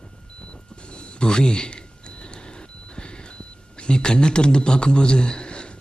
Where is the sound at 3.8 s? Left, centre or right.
Left.